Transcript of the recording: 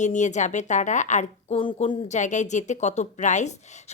নিয়ে যাবে তারা, আর কোন কোন জায়গায় যেতে কত প্রাইস।